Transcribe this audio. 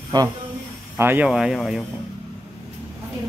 Oh. Ayaw, ayaw, ayaw po.